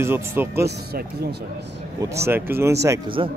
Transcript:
139 8 18. 38 18 a?